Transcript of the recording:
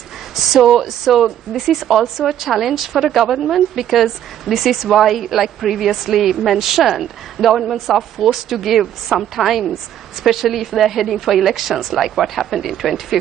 So this is also a challenge for the government, because this is why, like previously mentioned, governments are forced to give sometimes, especially if they're heading for elections like what happened in 2015.